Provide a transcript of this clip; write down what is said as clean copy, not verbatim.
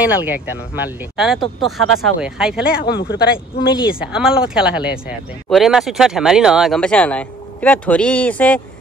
নালগে একদানো মাৰলি। তাৰমানে টোপটো খাবা চাওৱে, খাই পেলাই আকৌ মুখৰ পৰাই উমেলি আছে, আমাৰ লগত খেলা খেলাই আছে ইয়াতে। ওৰে মাছ উঠোৱা ধেমালি নহয়, গম পাইছা নাই? কিবা ধৰি আছে।